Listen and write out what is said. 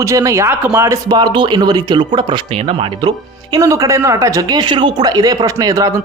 ಪೂಜೆಯನ್ನ ಯಾಕೆ ಮಾಡಿಸಬಾರ್ದು ಎನ್ನುವ ರೀತಿಯಲ್ಲೂ ಕೂಡ ಪ್ರಶ್ನೆಯನ್ನ ಮಾಡಿದ್ರು. ಇನ್ನೊಂದು ಕಡೆಯಿಂದ ನಟ ಜಗ್ಗೇಶ್ವರಿಗೂ ಕೂಡ ಇದೇ ಪ್ರಶ್ನೆ ಎದುರಾದಂತ.